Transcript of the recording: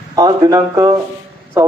आज दिनांक.